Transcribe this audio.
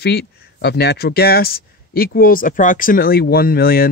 Feet of natural gas equals approximately 1 million.